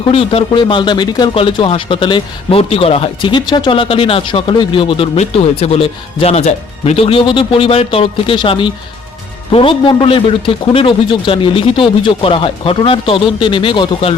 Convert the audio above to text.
উদ্ধার করে Malda medical college ও হাসপাতালে ভর্তি করা হয়। চিকিৎসা চলাকালীন আজ সকালে ওই গৃহবধূর মৃত্যু হয়েছে বলে জানা যায়। মৃত গৃহবধূর পরিবারের তরফ থেকে স্বামী প্রণব মণ্ডলের বিরুদ্ধে খুনের অভিযোগ জানিয়ে লিখিত অভিযোগ করা হয়। ঘটনার তদন্তে নেমে গতকাল